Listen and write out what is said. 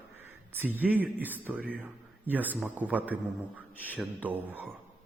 Цією історією я смакуватиму ще довго.